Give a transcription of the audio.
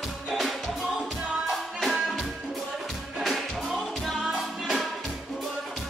Name? Oh, Donna. What's my name? Oh, Donna. What's my